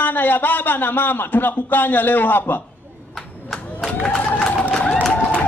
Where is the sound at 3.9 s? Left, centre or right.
Left.